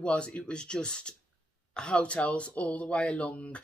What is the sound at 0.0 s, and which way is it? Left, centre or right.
Speech, centre.